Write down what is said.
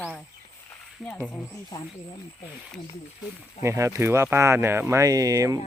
เนี่ย2 ปี 3 ปีแล้วมันเปิดมันดีขึ้น เนี่ยฮะถือว่าป้าเนี่ยไม่